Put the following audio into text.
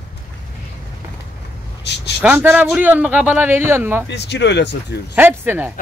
Kantara vuruyor mu, kabala veriyor mu? Biz kiloyla satıyoruz. Hepsini.